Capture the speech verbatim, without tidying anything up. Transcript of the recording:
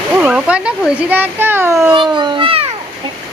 ও কয়টা খুশি দেখো।